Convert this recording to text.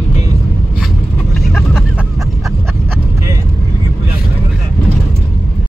दिल की पूजा करा करता है।